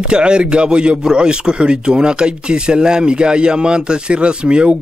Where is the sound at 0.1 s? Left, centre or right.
Right.